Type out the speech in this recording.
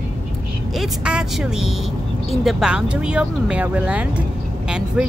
It's actually in the boundary of Maryland and Virginia.